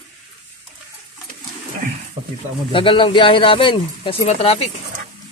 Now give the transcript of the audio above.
Pakita mo dyan. Tagal ng biyahe namin kasi matraffic.